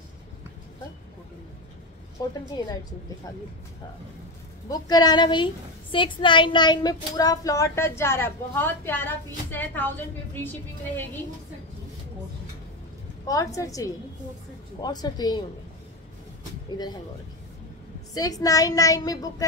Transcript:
Cotton के night suit दिखा दी। हाँ बुक कराना भाई। 699 में पूरा फ्लोर टच जा रहा है, बहुत प्यारा पीस है, 1000 पे फ्री शिपिंग रहेगी। कॉट सेट चाहिए? कॉट सेट तो यही होंगे, इधर हैंग हो रखे। 699 में बुक।